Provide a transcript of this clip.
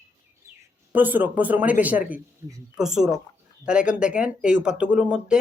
প্রচুরক, প্রচুরক মানে বেশি আর কি, প্রচুরক। তাহলে এখন দেখেন এই উপাত্তগুলোর মধ্যে।